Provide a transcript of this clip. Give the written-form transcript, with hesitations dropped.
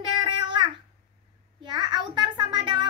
Cinderella. Ya, outer sama dalam.